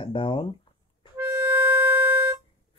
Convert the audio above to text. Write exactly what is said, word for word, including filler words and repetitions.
Down.